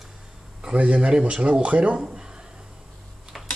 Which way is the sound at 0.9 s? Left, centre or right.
Centre.